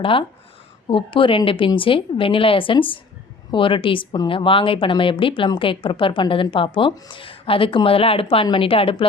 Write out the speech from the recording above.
உப்பு 2 பிஞ்சு, vanilla essence 1 டீஸ்பூனுங்க. வாங்க இப்போ நம்ம எப்படி plum cake prepare பண்ணுறதுன்னு பார்ப்போம். அதுக்கு முதல்ல அடுப்பு ஆன் பண்ணிவிட்டு அடுப்பில்.